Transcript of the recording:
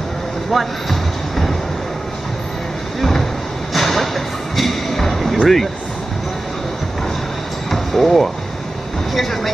There's 1, 2, I like this. 3, 4.